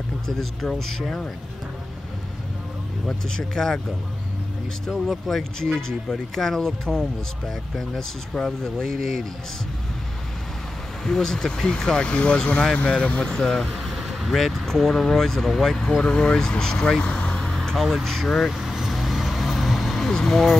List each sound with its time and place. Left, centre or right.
0.3 s speech: centre
3.1 s speech: centre
5.3 s speech: centre
11.1 s speech: centre
13.6 s speech: centre; by 17.4 s left
17.4 s speech: centre
18.5 s vehicle: centre